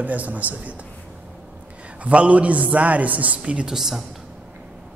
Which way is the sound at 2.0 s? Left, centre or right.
Right.